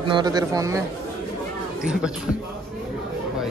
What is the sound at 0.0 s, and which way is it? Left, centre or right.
Speech, centre.